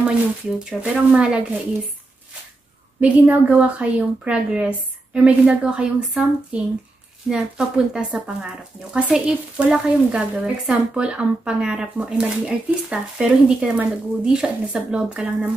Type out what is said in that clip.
Naman yung future. Pero ang mahalaga is may ginagawa kayong progress or may ginagawa kayong something na papunta sa pangarap nyo. Kasi if wala kayong gagawin, for example, ang pangarap mo ay maging artista, pero hindi ka naman nag-audition at nasa loob ka lang ng